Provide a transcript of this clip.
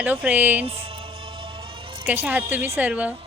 Hello friends, कशा आहात तुम्ही सर्व?